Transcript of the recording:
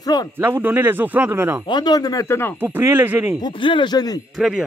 Là, vous donnez les offrandes maintenant. On donne maintenant. Pour prier les génies. Pour prier les génies. Très bien.